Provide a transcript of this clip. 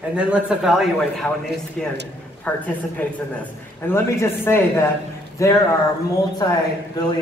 And then let's evaluate how NuSkin participates in this. And let me just say that there are multi-billion